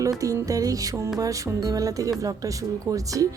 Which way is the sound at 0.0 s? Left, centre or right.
Right.